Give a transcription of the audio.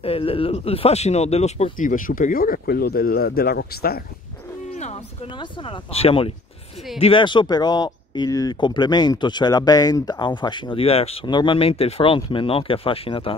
Il fascino dello sportivo è superiore a quello della rockstar? No, secondo me sono alla pari. Siamo lì. Sì. Diverso però il complemento, cioè la band ha un fascino diverso. Normalmente il frontman, no, che affascina tanto.